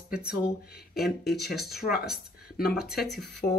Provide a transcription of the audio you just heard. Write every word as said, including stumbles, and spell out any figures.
Hospital N H S Trust, number thirty-four.